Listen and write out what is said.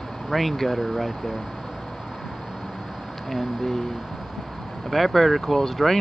Rain gutter right there. And the evaporator coils drain.